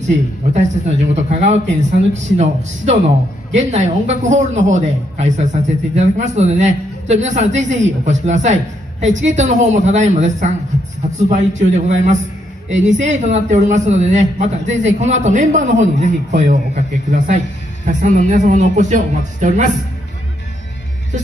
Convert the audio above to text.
日、私たちの地元香川県さぬき市の志度の源内音楽ホールの方で開催させていただきますのでね、皆さんぜひぜひお越しください。チケットの方もただいま絶賛発売中でございます。2000円となっておりますのでね、またぜひぜひこの後メンバーの方にぜひ声をおかけください。たくさんの皆様のお越しをお待ちしております。そし